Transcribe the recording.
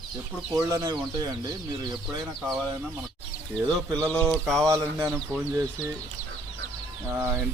ఎప్పుడు కోళ్ళు అనేవి ఉంటాయండి. మీరు ఎప్పుడైనా కావాలైనా మనకు ఏదో పిల్లలు కావాలండి అని ఫోన్ చేసి.